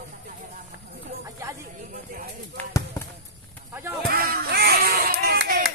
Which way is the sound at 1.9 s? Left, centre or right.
Right.